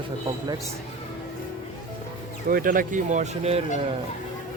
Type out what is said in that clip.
Complex. তো এটা নাকি মহসিনের।